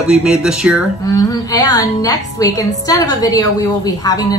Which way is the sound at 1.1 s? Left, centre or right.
Centre.